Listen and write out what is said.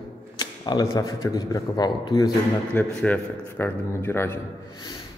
Ale zawsze czegoś brakowało. Tu jest jednak lepszy efekt w każdym bądź razie.